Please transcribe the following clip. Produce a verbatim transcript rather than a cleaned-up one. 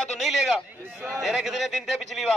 तो नहीं लेगा। तेरे कितने दिन थे पिछली बार?